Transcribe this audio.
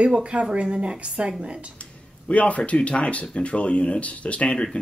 We will cover in the next segment. We offer two types of control units, the standard